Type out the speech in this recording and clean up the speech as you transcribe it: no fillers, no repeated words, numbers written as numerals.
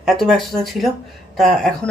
এত ব্যস্ততা ছিল। তা এখন।